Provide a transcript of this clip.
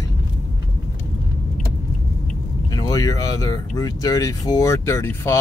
And all your other Route 34, 35.